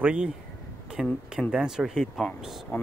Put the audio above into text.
Three condenser heat pumps on